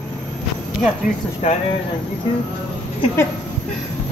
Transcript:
You got 3 subscribers on YouTube?